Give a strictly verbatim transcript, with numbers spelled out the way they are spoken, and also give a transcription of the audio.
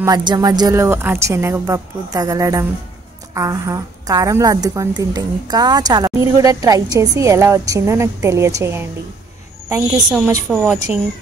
మధ్య మధ్యలో ఆ శనగపప్పు తగలడం, ఆహా, కారంలో అద్దుకొని తింటే ఇంకా చాలా. మీరు కూడా ట్రై చేసి ఎలా వచ్చిందో నాకు తెలియచేయండి. Thank you so much for watching.